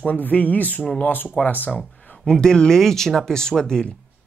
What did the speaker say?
Quando vê isso no nosso coração, um deleite na pessoa dele.